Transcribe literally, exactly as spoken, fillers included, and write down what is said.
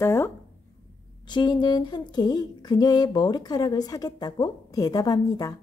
주인은 흔쾌히 그녀의 머리카락을 사겠다고 대답합니다.